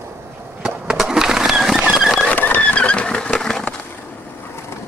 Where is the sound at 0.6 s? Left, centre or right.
Centre.